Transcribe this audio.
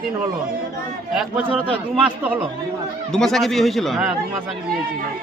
দিন হলো, এক বছর তো 2 মাস তো হলো। 2 মাস আগে বিয়ে হয়েছিল? হ্যাঁ, 2 মাস আগে বিয়ে ছিল।